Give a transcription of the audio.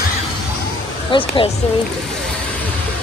Where's Chris? Do we?